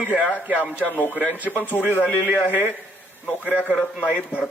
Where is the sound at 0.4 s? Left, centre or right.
Right.